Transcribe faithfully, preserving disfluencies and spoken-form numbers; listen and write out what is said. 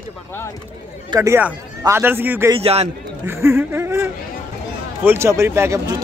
Cut गया आदर्श की गई जान। फुल छपरी पैकअप जूता।